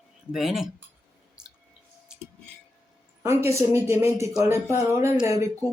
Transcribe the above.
Bene. Anche se mi dimentico le parole, le recupero.